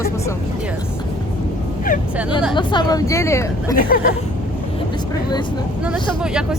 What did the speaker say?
Космосом. Yes. Все, ну, на самом деле, десь приблизно. Ну, на цьому якось.